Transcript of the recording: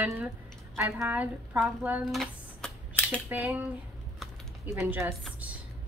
I've had problems shipping, even just